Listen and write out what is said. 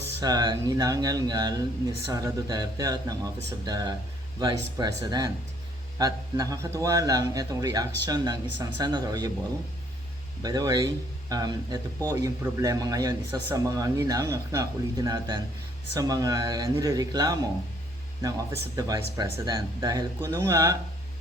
Sa nginangalngal ni Sara Duterte at ng Office of the Vice President. At nakakatuwa lang itong reaction ng isang senatoriable. By the way, ito po yung problema ngayon, isa sa mga nginangakngak, ulitin natin, sa mga nirereklamo ng Office of the Vice President. Dahil kuno nga,